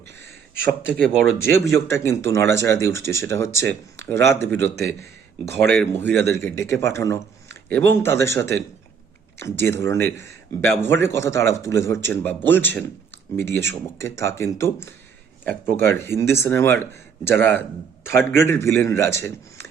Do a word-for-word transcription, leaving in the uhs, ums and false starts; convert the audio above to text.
সব থেকে বড় যে অভিযোগটা কিন্তু নাড়াচাড়া দিয়ে উঠছে সেটা হচ্ছে রাত বিরতে ঘরের মহিলাদেরকে ডেকে পাঠানো এবং তাদের সাথে যে ধরনের ব্যবহারের কথা তারা তুলে ধরছেন বা বলছেন মিডিয়া সমক্ষে, তা কিন্তু এক প্রকার হিন্দি সিনেমার যারা থার্ড গ্রেডের ভিলেনরা আছে।